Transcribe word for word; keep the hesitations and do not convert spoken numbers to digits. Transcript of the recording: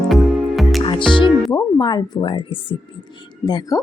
আজ শিখবো মালপোয়ার রেসিপি। দেখো।